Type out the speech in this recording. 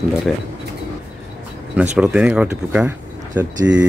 Bentar ya. Nah, seperti ini kalau dibuka. Jadi